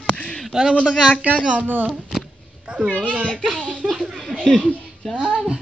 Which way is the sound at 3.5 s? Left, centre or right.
Left.